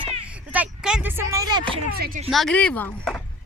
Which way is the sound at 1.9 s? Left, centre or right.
Right.